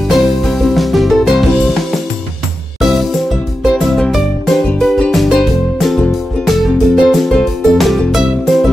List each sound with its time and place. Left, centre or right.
0.1 s music: centre
2.8 s music: centre
4.1 s music: centre